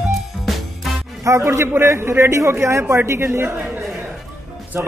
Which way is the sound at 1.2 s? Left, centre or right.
Right.